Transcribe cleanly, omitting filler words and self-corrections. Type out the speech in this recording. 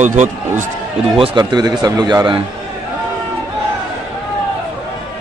उद्घोष करते हुए देखिए सभी लोग जा रहे हैं।